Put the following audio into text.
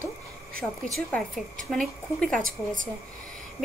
সব কিছুই পারফেক্ট, মানে খুবই কাজ করেছে।